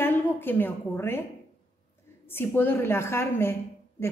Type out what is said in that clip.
Algo que me ocurre, si puedo relajarme.